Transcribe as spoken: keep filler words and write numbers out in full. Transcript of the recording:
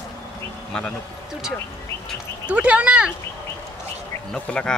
मला नको. तू ठेव, तू ठेव ना. नको का.